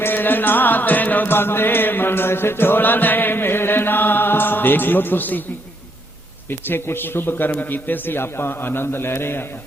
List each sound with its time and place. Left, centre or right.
0.0 s music: left
6.5 s a man's voice: left